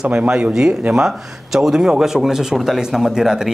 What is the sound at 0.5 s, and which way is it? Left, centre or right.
A man's voice, centre.